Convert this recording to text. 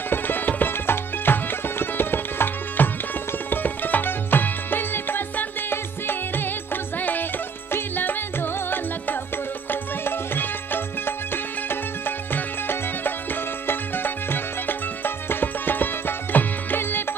دل پسند سیرے کھزے، پیلویں 2 لکھ پر کھزے۔ دل۔